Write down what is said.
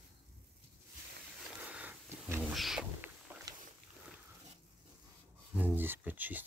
Хорошо. Здесь почистить.